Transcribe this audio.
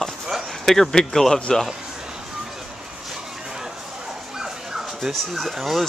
Take her big gloves off. This is Ella's.